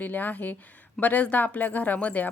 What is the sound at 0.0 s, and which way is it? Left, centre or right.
Speech, left.